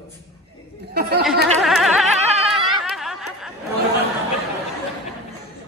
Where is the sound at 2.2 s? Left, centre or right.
Centre.